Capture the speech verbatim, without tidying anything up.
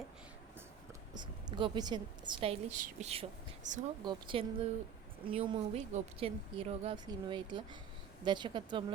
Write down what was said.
Gopichand stylish Vishwa. So Gopichand new movie, Gopichand హీరోగా శ్రీను వైట్ల దర్శకత్వంలో.